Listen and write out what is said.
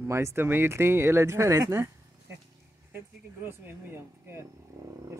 Mas também ele é diferente, né? Ele fica grosso mesmo, inhame. Ele